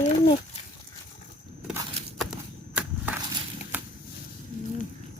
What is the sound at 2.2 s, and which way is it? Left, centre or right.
Walk, centre.